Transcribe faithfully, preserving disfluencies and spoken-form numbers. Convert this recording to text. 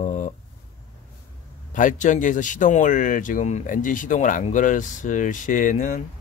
발전기에서 시동을 지금 엔진 시동을 안 걸었을 시에는.